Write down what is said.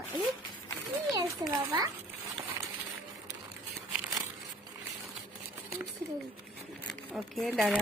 কি আছে বাবা? ওকে, দাঁড়া।